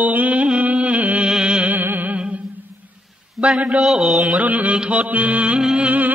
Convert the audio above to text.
ងបេះដូងរន្ធត់។